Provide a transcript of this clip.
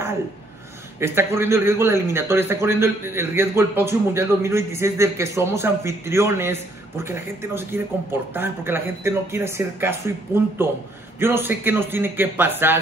Está corriendo el riesgo la eliminatoria, está corriendo el riesgo el próximo Mundial 2026 del que somos anfitriones, porque la gente no se quiere comportar, porque la gente no quiere hacer caso y punto. Yo no sé qué nos tiene que pasar.